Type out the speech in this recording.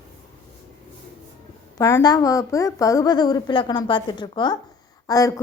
12ஆம் வகுப்பு பகுபத உறுப்பிலக்கணம் பார்த்துட்ருக்கோம். அதற்கு.